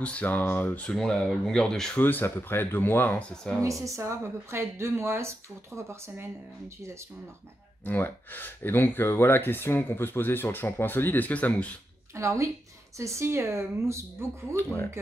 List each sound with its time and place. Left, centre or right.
0.0 s speech: left
0.9 s speech: centre
2.0 s speech: left
3.2 s speech: centre
3.6 s speech: right
7.8 s speech: left
12.2 s speech: right
14.6 s speech: left